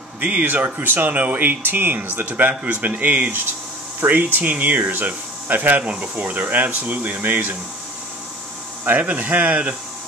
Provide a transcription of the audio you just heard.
These are Kusano 18s. The tobacco has been aged for 18 years. I've had one before. They're absolutely amazing. I haven't had